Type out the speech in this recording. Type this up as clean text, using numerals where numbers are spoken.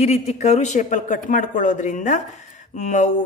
ಈ ರೀತಿ ಕರು ಶೇಪಲ್ಲಿ ಕಟ್ ಮಾಡ್ಕೊಳ್ಳೋದ್ರಿಂದ.